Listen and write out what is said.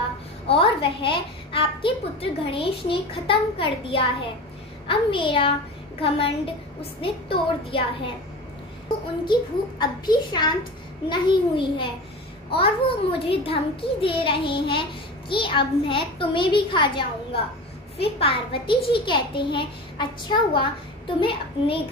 और वह आपके पुत्र गणेश ने खत्म कर दिया है। अब मेरा घमंड उसने तोड़ दिया है। तो उनकी भूख अब भी शांत नहीं हुई है और वो मुझे धमकी दे रहे हैं कि अब मैं तुम्हें भी खा जाऊंगा। फिर पार्वती जी कहते हैं, अच्छा हुआ तुम्हें अपने।